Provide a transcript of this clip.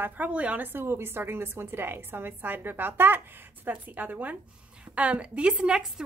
I probably honestly will be starting this one today, so I'm excited about that. So that's the other one. These next